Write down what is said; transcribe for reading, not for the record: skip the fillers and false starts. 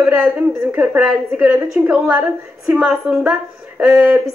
Kövrəldim bizim körpələrimizi görəndə. Çünki onların simasında.